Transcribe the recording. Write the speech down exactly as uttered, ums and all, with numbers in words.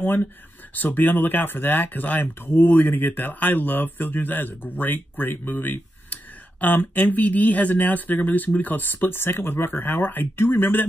One. So be on the lookout for that, because I am totally gonna get that. I love Phil Jones. That is a great, great movie. Um, N V D has announced they're gonna release a movie called Split Second with Rutger Hauer. I do remember that.